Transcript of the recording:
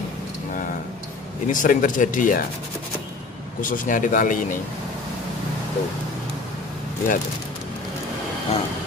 Nah, ini sering terjadi ya, khususnya di tali ini. Tuh, lihat. Nah.